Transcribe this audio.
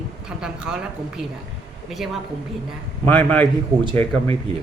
ทำตามเขาแล้วผมผิดอ่ะ ไม่ใช่ว่าผมผิดนะ ไม่ไม่ที่ครูเช็คก็ไม่ผิด